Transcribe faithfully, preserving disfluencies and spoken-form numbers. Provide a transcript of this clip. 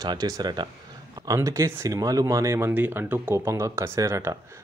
Start చేశారట. అందుకే సినిమాలు మానేయమంది అంటూ కోపంగా కసిరారట.